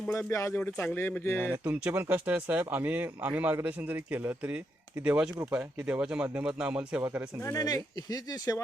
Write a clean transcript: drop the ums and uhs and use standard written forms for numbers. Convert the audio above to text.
मी आज एवढे चांगले म्हणजे नाही, नाही, तुमचे पण कष्ट आहे साहेब. आम्ही मार्गदर्शन जरी केलं तरी ती देवाची कृपा आहे की देवाच्या माध्यमातून आम्हाला सेवा करायची संधी मिळाली. नाही नाही नाही, ही जी सेवा.